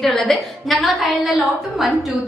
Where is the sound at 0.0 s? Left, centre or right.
Centre.